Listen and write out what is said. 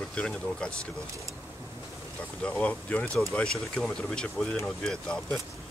Projektiranja do lokacijske dozvole. Tako da ova dionica od 24 km bit će podijeljena u dvije etape.